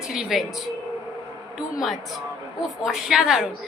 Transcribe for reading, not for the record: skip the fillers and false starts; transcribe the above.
Revenge, too much. উফ, অসাধারণ।